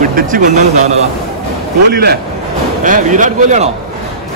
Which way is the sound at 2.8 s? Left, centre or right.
Centre.